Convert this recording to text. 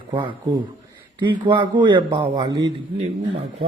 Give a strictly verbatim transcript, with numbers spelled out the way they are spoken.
ခွကိုဒီခွကိုရဲ့ပါဝါလေးဒီနှစ်ဦးမှာခွ။